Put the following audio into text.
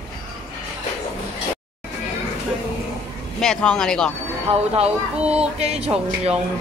咩湯啊？呢個？猴頭菇雞松茸。